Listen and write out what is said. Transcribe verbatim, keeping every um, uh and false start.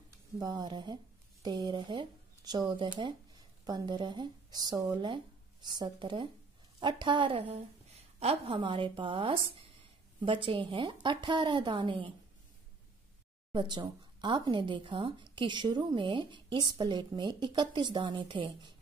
बारह, तेरह, चौदह, पंद्रह, सोलह, सत्रह, अठारह। अब हमारे पास बचे हैं अठारह दाने। बच्चों, आपने देखा कि शुरू में इस प्लेट में इकतीस दाने थे।